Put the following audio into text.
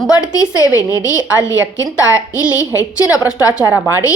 ಮುಂಬಡ್ತಿ ಸೇವೆ ನೀಡಿ ಅಲ್ಲಿಯಕ್ಕಿಂತ ಇಲ್ಲಿ ಹೆಚ್ಚಿನ ಭ್ರಷ್ಟಾಚಾರ ಮಾಡಿ.